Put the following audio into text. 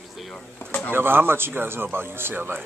They are. Yeah, but how much you guys know about UCLA?